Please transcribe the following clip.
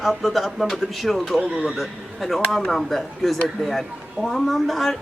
Atladı atlamadı, bir şey oldu olmadı. Hani o anlamda gözetleyen. O anlamda.